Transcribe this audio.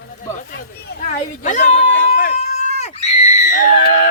બસ. આવી ગયા.